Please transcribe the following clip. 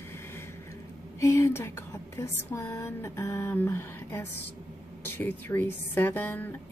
And I got this one, S237.